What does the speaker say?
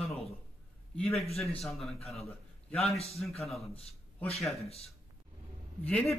İyi ve güzel insanların kanalı. Yani sizin kanalınız. Hoş geldiniz. Yeni